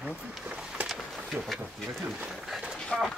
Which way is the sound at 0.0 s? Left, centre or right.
Right.